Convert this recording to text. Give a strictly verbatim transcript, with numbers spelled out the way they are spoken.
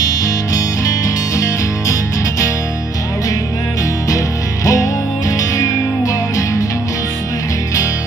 I remember holding you while you sleep.